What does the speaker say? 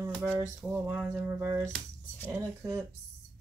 In reverse, Four Wands in reverse, Ten of Cups.